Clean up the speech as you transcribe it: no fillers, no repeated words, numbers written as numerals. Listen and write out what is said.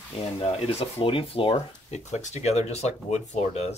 And it is a floating floor. It clicks together just like wood floor does.